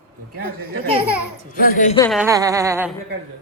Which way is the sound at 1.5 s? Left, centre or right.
Left.